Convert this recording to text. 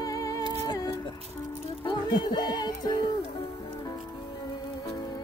So pull me back to the front again.